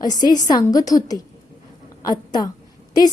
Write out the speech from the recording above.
असे सांगत होते. आत्ता ते.